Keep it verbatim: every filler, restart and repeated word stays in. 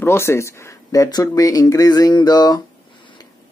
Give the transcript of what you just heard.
Process that should be increasing the.